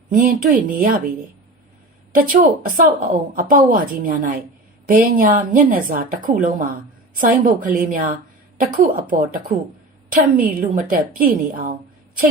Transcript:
မြင်တွေ့နေရပေတယ်။တချို့အဆောက်အအုံအပေါက်ဝကြီးများ၌ဘယ်ညာမျက်နှာစာတစ်ခုလုံးမှာဆိုင်းဘုတ်ကလေးများတစ်ခုအပေါ်တစ်ခုထပ်မိလူမတက်ပြည့်နေအောင်ချိတ်။